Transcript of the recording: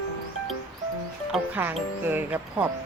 เอาคางเกยกับขอบ